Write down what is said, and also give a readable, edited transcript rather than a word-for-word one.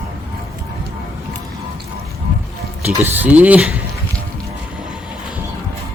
ঠিক আছে।